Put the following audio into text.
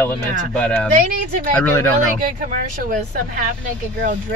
Elements, but they need to make a really good commercial with some half-naked girl.